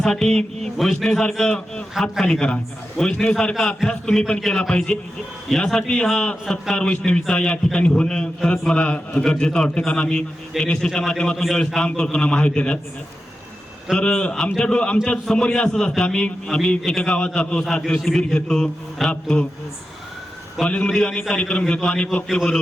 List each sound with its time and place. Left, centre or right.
0.0 s a man's voice: centre
13.9 s a man's voice: centre
20.7 s a man's voice: centre
20.9 s a man's voice: centre